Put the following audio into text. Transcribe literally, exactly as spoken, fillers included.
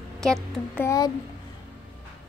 Get the bed.